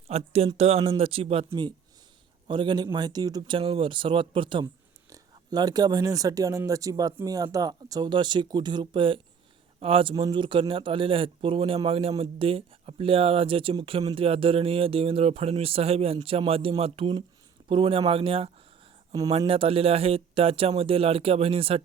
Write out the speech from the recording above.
अत्यंत आनंदाची बातमी ऑर्गॅनिक माहिती यूट्यूब चॅनलवर सर्वात प्रथम लाडक्या बहिणींसाठी आनंदाची बातमी. आता 1400 कोटी रुपये आज मंजूर करण्यात आलेले आहेत. पुरवण्या मागण्यामध्ये आपल्या राज्याचे मुख्यमंत्री आदरणीय देवेंद्र फडणवीस साहेब यांच्या माध्यमातून पुरवण्या मागण्या मांडण्यात आलेल्या आहेत. त्याच्यामध्ये लाडक्या बहिणींसाठी.